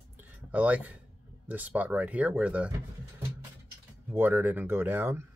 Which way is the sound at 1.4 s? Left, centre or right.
Centre.